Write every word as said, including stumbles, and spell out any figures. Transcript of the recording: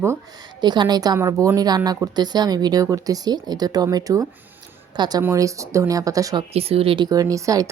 তো এখানেই তো আমার বোনই রান্না করতেছে, আমি ভিডিও করতেছি। এই তো টমেটো, কাঁচামরিচ, ধনিয়া পাতা সব কিছু রেডি করে নিছে। আর।